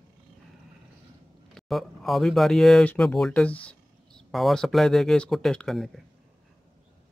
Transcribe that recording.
तो अभी बारी है इसमें voltage power supply देके इसको टेस्ट करने के।